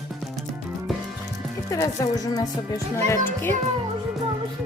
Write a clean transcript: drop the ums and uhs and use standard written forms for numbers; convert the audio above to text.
I teraz założymy sobie sznureczki.